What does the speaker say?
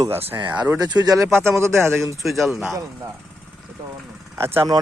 গাছ, হ্যাঁ। আর ওইটা চুইজালের পাতা মতো দেখা যায়, কিন্তু চুইজাল না। না, এটা অন্য। আচ্ছা, আমরা।